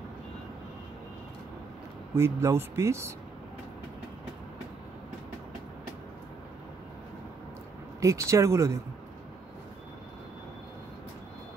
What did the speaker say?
With blouse piece. টেক্সচারগুলো দেখুন।